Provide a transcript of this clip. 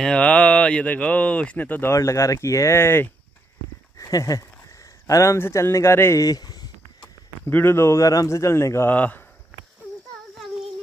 ये देखो, इसने तो दौड़ लगा रखी है। आराम से चलने का रे बीड़ू लोग, आराम से चलने का।